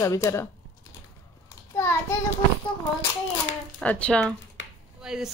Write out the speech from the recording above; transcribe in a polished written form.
बेचारा। तो आते तो कुछ तो होता ही है। अच्छा।